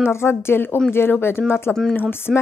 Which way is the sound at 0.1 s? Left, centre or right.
Left.